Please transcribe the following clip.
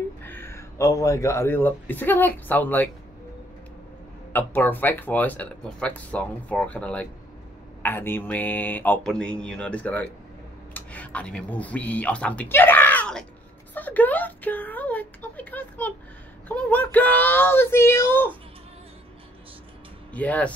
Oh my god, I really love. It's kind of like sound like a perfect voice and a perfect song for kind of like anime opening, you know, this kind of like anime movie or something, you know, like so good, girl. Like, oh my god, come on, come on, work, girl, I see you. Yes.